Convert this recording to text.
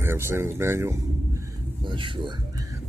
Have Simmons manual? Not sure.